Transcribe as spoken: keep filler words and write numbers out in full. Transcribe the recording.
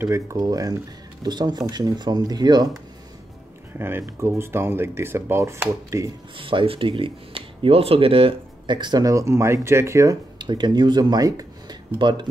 Away go and do some functioning from here, and it goes down like this, about forty-five degree. You also get a external mic jack here. You can use a mic, but